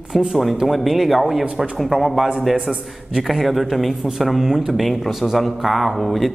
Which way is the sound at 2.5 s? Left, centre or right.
Right.